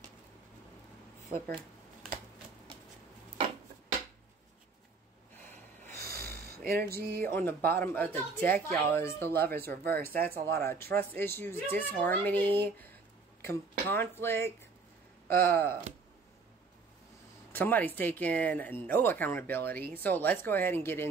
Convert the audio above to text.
Flipper. Energy on the bottom of the deck, y'all, is the Lovers reversed. That's a lot of trust issues, disharmony, conflict. Somebody's taking no accountability. So let's go ahead and get